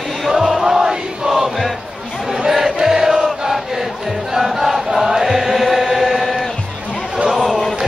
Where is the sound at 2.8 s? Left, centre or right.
Centre.